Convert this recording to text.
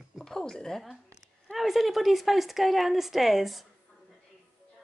I'll pause it there. How is anybody supposed to go down the stairs?